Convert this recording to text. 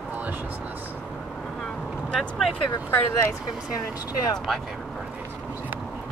Deliciousness. That's my favorite part of the ice cream sandwich too. That's my favorite part of the ice cream sandwich.